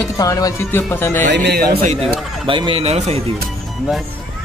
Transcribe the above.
सामने वाली चीज तुझे पसंद है। भाई मेरे नैनो सही थी, भाई मेरे नैनो सही थी बस।